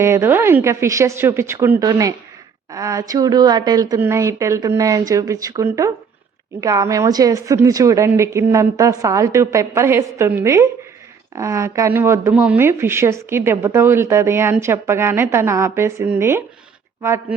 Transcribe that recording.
లేదు. ఇంకా ఫిషెస్ చూపించుకుంటూనే చూడు అటు వెళ్తున్నాయి ఇటు వెళ్తున్నాయి అని చూపించుకుంటూ ఇంకా ఆమెమో చేస్తుంది చూడండి, కిందంతా సాల్ట్ పెప్పర్ వేస్తుంది. కానీ వద్దు మమ్మీ, ఫిషెస్కి దెబ్బ తగులుతుంది అని చెప్పగానే తను ఆపేసింది. వాటిని.